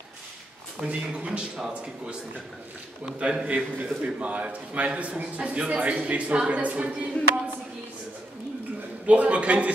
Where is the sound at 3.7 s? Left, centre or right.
Right.